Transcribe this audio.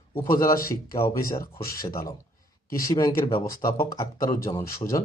উপজেলা শিক্ষা অফিসার খোরশেদ আলম, কৃষি ব্যাংকের ব্যবস্থাপক আক্তারুজ্জামান সুজন।